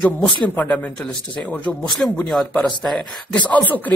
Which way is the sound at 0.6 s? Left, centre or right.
Centre.